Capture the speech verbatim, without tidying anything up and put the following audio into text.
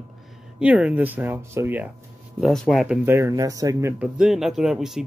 You're in this now, so yeah. That's what happened there in that segment. But then after that, we see